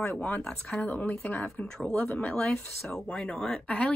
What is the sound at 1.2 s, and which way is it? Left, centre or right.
Speech, left.